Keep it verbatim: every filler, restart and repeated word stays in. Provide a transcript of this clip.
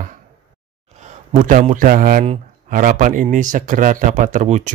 Mudah-mudahan harapan ini segera dapat terwujud.